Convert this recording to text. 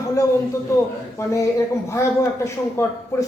হলেও অন্তত মানে এরকম ভয়াবহ একটা সংকট।